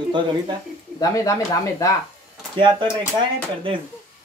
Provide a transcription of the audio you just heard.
Torre ahorita. Dame, dame, dame, da. Si la torre cae, perdés.